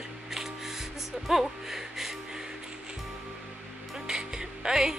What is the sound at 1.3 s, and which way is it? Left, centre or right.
Music, centre.